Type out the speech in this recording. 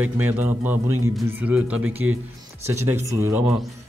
Meydan atma, bunun gibi bir sürü tabii ki seçenek sunuyor ama.